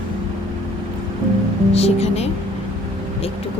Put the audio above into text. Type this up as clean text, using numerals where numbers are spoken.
সেখানে একটু।